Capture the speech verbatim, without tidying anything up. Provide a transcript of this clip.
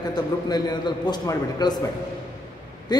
ಅಂತ ಗ್ರೂಪ್ನಲ್ಲಿ ಏನಾದರೂ ಪೋಸ್ಟ್ ಮಾಡಬೇಡಿ, ಕಳಿಸ್ಬೇಡಿ.